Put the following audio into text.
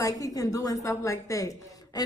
Like he can do and stuff like that. And